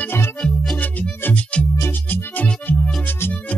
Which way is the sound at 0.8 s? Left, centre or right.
Left.